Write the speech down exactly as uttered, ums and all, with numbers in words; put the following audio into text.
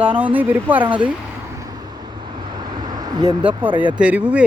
എന്ന് ഇവർ പറയണത്. എന്താ പറയുക, തെരുവ്.